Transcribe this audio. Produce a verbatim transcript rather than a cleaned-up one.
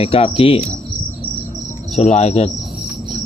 กาบกี้ ส่วนหลายก็